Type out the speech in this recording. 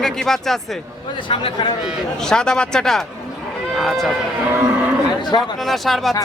কি বাচ্চা আছে? সাদা বাচ্চাটা। আচ্ছা, বকনা না ষাঁড় বাচ্চা?